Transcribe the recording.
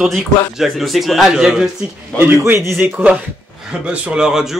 Ont dit quoi? Diagnostic. C'est quoi? Ah, le diagnostic. Et Bah oui. du coup, ils disaient quoi? Bah, sur la radio.